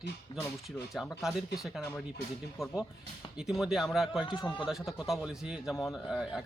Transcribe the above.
জনগোষ্ঠী রয়েছে, আমরা তাদেরকে সেখানে আমরা রিপ্রেজেন্টিং করব। ইতিমধ্যে আমরা কয়েকটি সম্প্রদায়ের সাথে কথা বলেছি, যেমন।